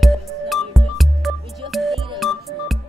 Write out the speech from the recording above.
No, you're just data entry.